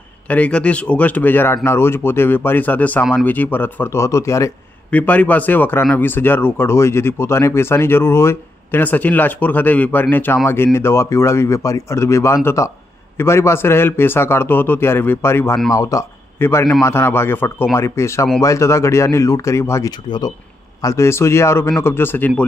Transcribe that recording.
ત્યારે 31 ઓગસ્ટ 2008ના રોજ પોતે વેપારી સાથે સામાન વેચી પરત ફરતો હતો, ત્યારે વેપારી પાસે વકરાના 20,000 રોકડ હોય, જેથી પોતાને પૈસાની જરૂર હોય તેણે સચિન લાજપોર ખાતે વેપારીને ચામા ઘેનની દવા પીવડાવી વેપારી અર્ધબેભાન થતા વેપારી પાસે રહેલ પૈસા કાઢતો હતો, ત્યારે વેપારી ભાનમાં આવતા વેપારીને માથાના ભાગે ફટકો મારી પૈસા, મોબાઈલ તથા ઘડિયાળની લૂંટ કરી ભાગી છૂટ્યો હતો. હાલ તો એસઓજીએ આરોપીનો કબજો સચિન પોલીસ.